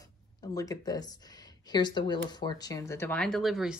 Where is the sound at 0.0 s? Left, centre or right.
Centre.